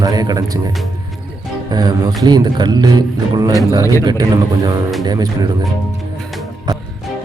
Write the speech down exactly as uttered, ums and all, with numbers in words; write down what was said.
நிறைய கிடந்துச்சுங்க. மோஸ்ட்லி இந்த கல் இது போலலாம் இருந்தாலே பெட்டை நம்ம கொஞ்சம் டேமேஜ் பண்ணிவிடுங்க.